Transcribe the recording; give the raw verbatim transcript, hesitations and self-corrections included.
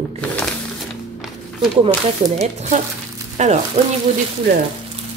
Donc, euh, on commence à connaître. Alors, au niveau des couleurs,